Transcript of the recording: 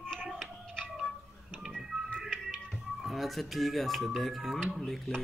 আচ্ছা ঠিক আছে, দেখেন, দেখলে।